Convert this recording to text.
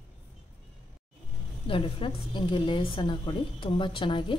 ನೋಡಿ ಫ್ರೆಂಡ್ಸ್, ಹಿಂಗೆ ಲೇಸನ್ನು ಕೊಡಿ, ತುಂಬ ಚೆನ್ನಾಗಿ.